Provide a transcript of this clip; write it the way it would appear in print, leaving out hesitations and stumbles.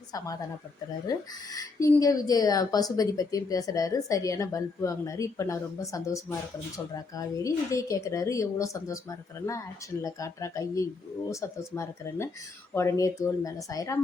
சமாதானப்படுத்துகிறாரு. இங்கே விஜய் பசுபதி பற்றியும் பேசுகிறாரு. சரியான பல்பு வாங்கினாரு, இப்போ நான் ரொம்ப சந்தோஷமாக இருக்கிறேன்னு சொல்கிறா காவேரி. விஜய் கேட்குறாரு, எவ்வளோ சந்தோஷமாக இருக்கிறேன்னா ஆக்ஷனில் காட்டுறா கையை, இவ்வளோ சந்தோஷமாக இருக்கிறேன்னு. உடனே தோள் மேலே சாயிரா.